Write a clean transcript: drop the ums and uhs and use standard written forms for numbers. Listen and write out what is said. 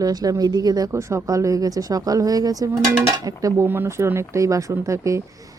আসলাম। এদিকে দেখো সকাল হয়ে গেছে। সকাল হয়ে গেছে মানে একটা বউ মানুষের অনেকটাই বাসন থাকে।